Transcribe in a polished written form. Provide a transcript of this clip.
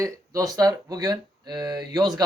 Dostlar, bugün Yozgat.